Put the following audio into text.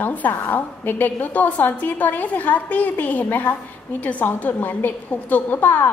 น้องสาว เด็กๆดูตัวอักษรจีตัวนี้สิคะ ตี้ตีเห็นไหมคะ มีจุด2จุดเหมือนเด็กผูกจุกหรือเปล่า